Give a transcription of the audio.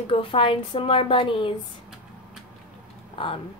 Go find some more bunnies.